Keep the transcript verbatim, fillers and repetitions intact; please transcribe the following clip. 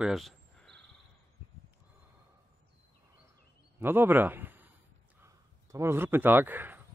Kojarzy. No dobra. To może zróbmy tak.